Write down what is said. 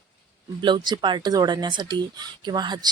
ब्लाऊजचे part जोडण्यासाठी किंवा हात.